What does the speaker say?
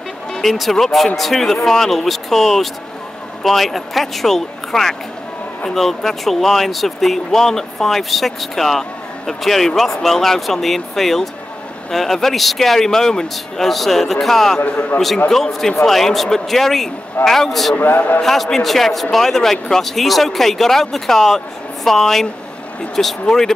Interruption to the final was caused by a petrol crack in the petrol lines of the 156 car of Jerry Rothwell out on the infield. A very scary moment as the car was engulfed in flames, but Jerry out, has been checked by the Red Cross. He's okay, got out the car fine. He's just worried.